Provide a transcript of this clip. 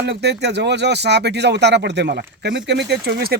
निघतोय त्या जवळजवळ 6 पेटीचा उतारा पडतोय मला. कमीत कमी ते 24 ते.